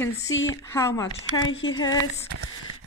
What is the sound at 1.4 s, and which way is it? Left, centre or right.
Speech, left.